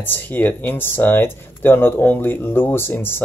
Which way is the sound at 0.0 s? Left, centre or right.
Left.